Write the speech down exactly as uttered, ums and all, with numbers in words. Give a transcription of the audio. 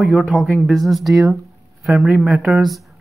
You're talking business deal, family matters.